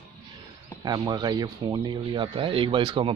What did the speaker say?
M का ये phone निकल आता है। एक बार इसको हम।